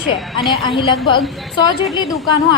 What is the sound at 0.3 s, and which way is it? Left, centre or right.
A woman's voice, centre.